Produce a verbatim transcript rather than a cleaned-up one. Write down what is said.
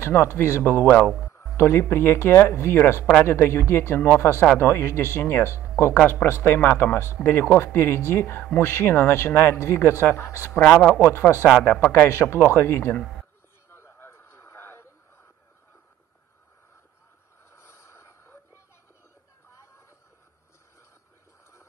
Not visible well. Toli priekyje vyras pradeda judėti nuo fasado iš dešinės, kol kas prastai matomas. Далеко впереди мужчина начинает двигаться справа от фасада, пока еще плохо виден.